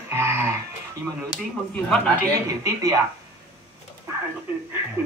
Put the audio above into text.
À, nhưng mà nửa tiếng vẫn chưa hết, anh Trí giới thiệu tiếp đi ạ.